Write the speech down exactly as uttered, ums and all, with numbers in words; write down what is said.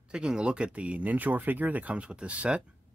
Taking a look at the Ninjor figure that comes with this set.